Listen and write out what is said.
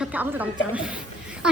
곁에 아무도 남지 않았어.